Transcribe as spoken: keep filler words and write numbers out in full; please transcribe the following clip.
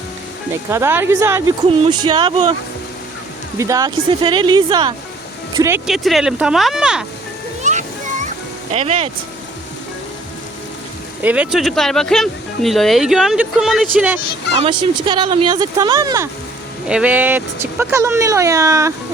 Ne kadar güzel bir kummuş ya bu. Bir dahaki sefere Liza, kürek getirelim, tamam mı? Evet. Evet çocuklar, bakın Nilo'yu gömdük kumun içine. Ama şimdi çıkaralım, yazık, tamam mı? Evet, çık bakalım Niloya.